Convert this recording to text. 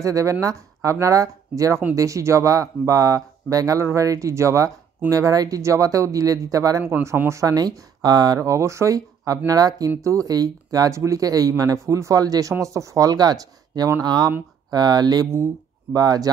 দেবেন না। আপনারা যেরকম দেশি জবা বা ব্যাঙ্গালোর ভ্যারাইটির জবা, পুনে ভ্যারাইটির জবাতেও দিলে দিতে পারেন, কোনো সমস্যা নেই। আর অবশ্যই আপনারা কিন্তু এই গাছগুলিকে, এই মানে ফুল ফল যে সমস্ত ফল গাছ যেমন আম, লেবু বা।